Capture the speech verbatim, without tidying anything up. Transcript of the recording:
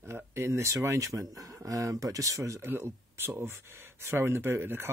uh, in this arrangement. Um, but just for a little sort of throw in the boot of the car.